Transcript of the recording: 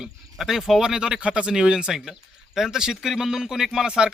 आता हे फवारणीद्वारे खताचं नियोजन सांगितलं. त्यानंतर शेतकरी बंधूंकडून एक मला सारखं.